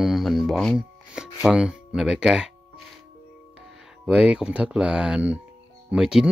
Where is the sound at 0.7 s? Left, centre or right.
Centre.